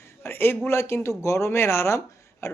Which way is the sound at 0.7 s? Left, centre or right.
Left.